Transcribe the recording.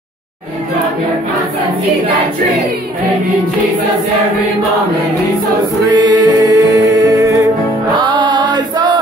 Drop your concepts, eat that tree. Taking Jesus every moment, he's so sweet. I